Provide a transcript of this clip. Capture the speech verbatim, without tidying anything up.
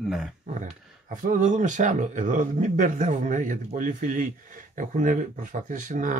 Ναι. Ωραία. Αυτό θα το δούμε σε άλλο. Εδώ μην μπερδεύουμε, γιατί πολλοί φίλοι έχουν προσπαθήσει να